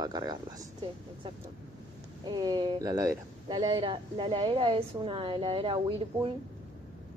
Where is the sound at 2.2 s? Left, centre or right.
Centre.